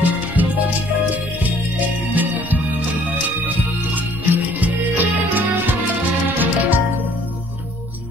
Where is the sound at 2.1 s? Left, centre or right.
Right.